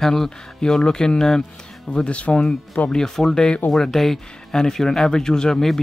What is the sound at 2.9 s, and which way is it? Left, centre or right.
Speech, centre.